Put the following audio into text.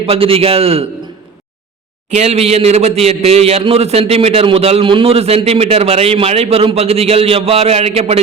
பகுதிகள். கேள்வி எண் 28. 200 சென்டிமீட்டர் முதல் 300 சென்டிமீட்டர் வரை மழை பெறும் பகுதிகள் எவ்வாறு அழைக்கப்படுகின்றன?